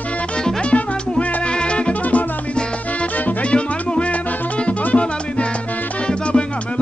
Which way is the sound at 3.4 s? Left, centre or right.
Left.